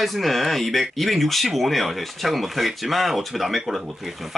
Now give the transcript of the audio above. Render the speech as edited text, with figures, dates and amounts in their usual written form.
사이즈는 200, 265네요. 제가 시착은 못하겠지만 어차피 남의 거라서 못하겠지만.